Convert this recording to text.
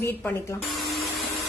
Beat பண்ணிக்கலாம்.